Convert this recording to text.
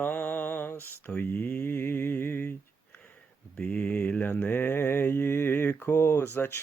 Стоїть, біля неї козаченьки.